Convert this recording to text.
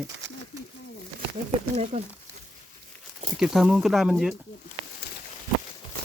เก็บตรงไหนก่อน ไปเก็บทางนู้นก็ได้มันเยอะ